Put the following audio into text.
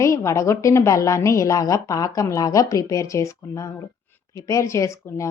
వడగొట్టిన బెల్లాన్ని ఇలాగా పాకంలాగా ప్రిపేర్ చేసుకున్నారు. ప్రిపేర్ చేసుకున్న.